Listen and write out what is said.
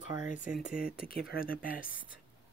Cards and to give her the best.